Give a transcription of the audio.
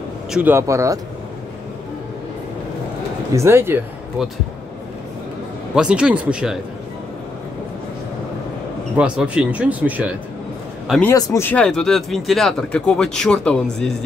Чудо-аппарат. И знаете, вот вас ничего не смущает? Вас вообще ничего не смущает? А меня смущает вот этот вентилятор. Какого черта он здесь?